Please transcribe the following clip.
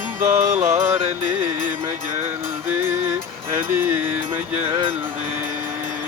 Dağlar elime geldi, elime geldi.